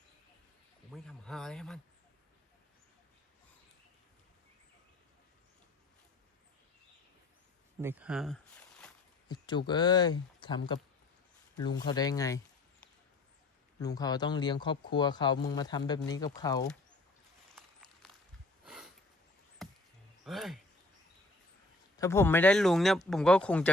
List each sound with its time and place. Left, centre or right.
0.9 s a man's voice: centre
7.8 s speech: centre
11.9 s speech: centre
13.7 s speech: centre
17.5 s walk: centre
18.6 s a sound: centre
20.2 s speech: centre
21.9 s a man's voice: centre